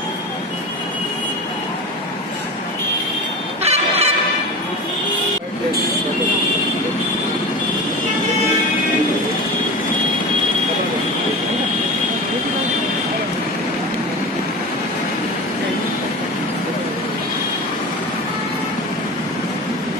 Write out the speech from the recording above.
(no speech)